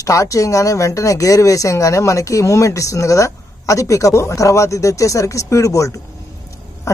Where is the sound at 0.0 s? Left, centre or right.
Left.